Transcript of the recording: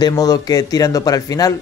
De modo que, tirando para el final,